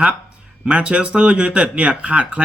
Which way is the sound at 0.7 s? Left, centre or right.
Right.